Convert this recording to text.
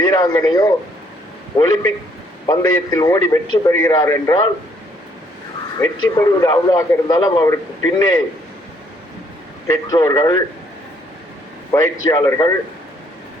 வீராங்கனையோ Olympic பந்தயத்தில் ஓடி வெற்றி பெறுகிறார் என்றால், வெற்றி பெறுவது அவளாக இருந்தாலும் அவருக்கு பின்னே பெற்றோர்கள், பயிற்சியாளர்கள்.